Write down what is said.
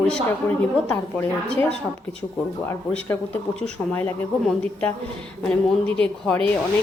পরিষ্কার করে নিব, তারপরে হচ্ছে সব কিছু করব। আর পরিষ্কার করতে প্রচুর সময় লাগে গো মন্দিরটা, মানে মন্দিরে ঘরে অনেক।